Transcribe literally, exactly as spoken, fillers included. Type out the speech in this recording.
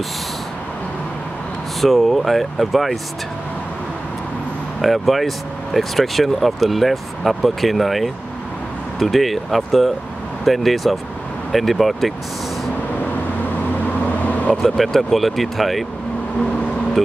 So I advised, I advised extraction of the left upper canine today after ten days of antibiotics of the better quality type. To